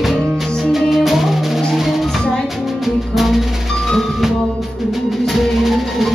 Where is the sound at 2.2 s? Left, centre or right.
Centre.